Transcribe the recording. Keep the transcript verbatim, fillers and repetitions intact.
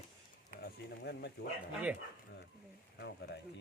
เอาสีน้ำเงินมาจุด นี่ เออเอาก็ได้.